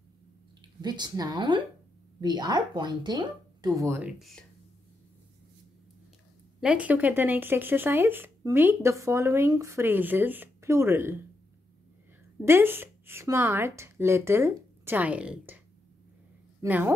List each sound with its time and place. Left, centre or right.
0.8 s speech: centre
4.2 s speech: centre
6.6 s speech: centre
12.4 s speech: centre
16.6 s speech: centre